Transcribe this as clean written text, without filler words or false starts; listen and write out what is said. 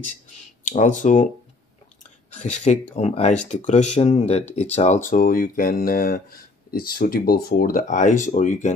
Also geschikt om ijs te crushen. That it's also you can it's suitable for the ice, or you can.